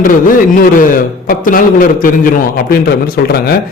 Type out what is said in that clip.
இன்னொரு 10 நாளுக்குள்ள தெரிஞ்சிரும் அப்படின்ற மாதிரி சொல்றாங்க.